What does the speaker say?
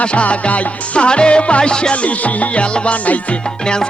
গাই, আরে বাশালি শিয়াল বানাইছে।